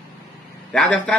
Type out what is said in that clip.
Rajasthan.